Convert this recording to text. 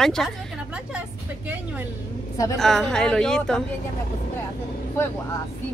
Plancha. Ah, sí, porque la plancha es pequeño el... Saber Ajá, el hoyito. Yo también ya me acostumbré a hacer fuego así.